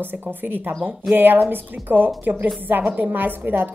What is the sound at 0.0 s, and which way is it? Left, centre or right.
A woman's voice, right.